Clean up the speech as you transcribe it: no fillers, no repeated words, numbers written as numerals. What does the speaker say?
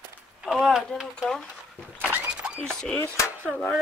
Oh wow, did it come? You serious? There's a lot.